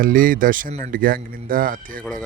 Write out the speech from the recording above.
ಅಲ್ಲಿ ದರ್ಶನ್ ಅಂಡ್ ಗ್ಯಾಂಗ್ನಿಂದ ಹತ್ಯೆಗೊಳಗಾದ.